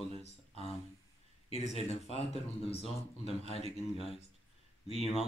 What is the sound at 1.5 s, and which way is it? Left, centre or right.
Speech, centre.